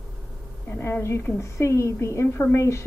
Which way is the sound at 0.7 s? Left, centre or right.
Left.